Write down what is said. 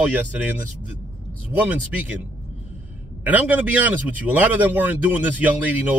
Yesterday, and this woman speaking, and I'm going to be honest with you, a lot of them weren't doing this young lady no